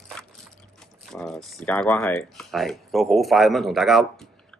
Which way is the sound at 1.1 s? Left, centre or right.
Centre.